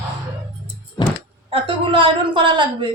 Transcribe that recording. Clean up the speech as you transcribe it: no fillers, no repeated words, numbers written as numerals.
এতগুলো আয়রন করা লাগবে।